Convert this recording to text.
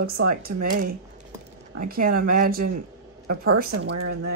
Looks like to me. I can't imagine a person wearing that.